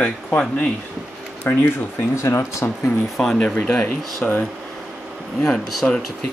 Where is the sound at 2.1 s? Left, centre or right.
Left.